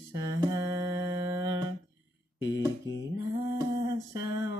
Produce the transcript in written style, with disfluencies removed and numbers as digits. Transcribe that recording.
引きなさ。